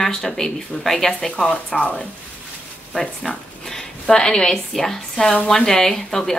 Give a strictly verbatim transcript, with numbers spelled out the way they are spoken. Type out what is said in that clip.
Mashed up baby food, but I guess they call it solid, but it's not. But anyways, yeah, so one day they'll be